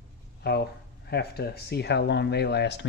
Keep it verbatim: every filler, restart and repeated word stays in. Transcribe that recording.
I'll have to see how long they last me.